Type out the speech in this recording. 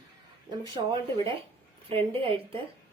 നമുക്ക് ഷോൾഡർ ഇവിടെ ഫ്രണ്ട് കഴുത്ത്.